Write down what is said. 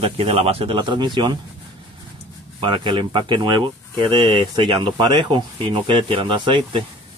De aquí de la base de la transmisión, para que el empaque nuevo quede sellando parejo y no quede tirando aceite.